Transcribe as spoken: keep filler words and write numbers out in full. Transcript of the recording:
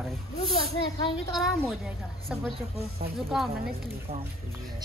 दूध वैसे खाएंगे तो आराम हो जाएगा सब बच्चों को, जुकाम है ना इसलिए। जुकाम के लिए।